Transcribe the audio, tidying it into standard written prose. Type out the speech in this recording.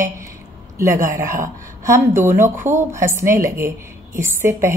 लगा रहा। हम दोनों खूब हंसने लगे। इससे पहले।